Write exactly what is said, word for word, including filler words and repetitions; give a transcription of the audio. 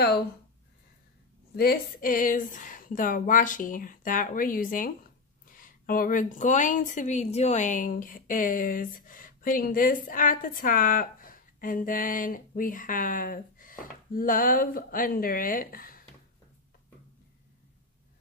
So this is the washi that we're using. And what we're going to be doing is putting this at the top, and then we have love under it.